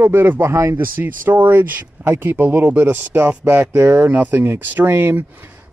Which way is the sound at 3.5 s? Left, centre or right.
Right.